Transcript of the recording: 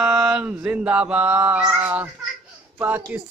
जिंदाबाद, पाकिस्तान।